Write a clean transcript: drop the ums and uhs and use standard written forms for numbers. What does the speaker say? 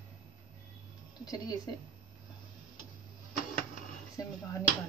तो चलिए इसे मैं बाहर निकाल।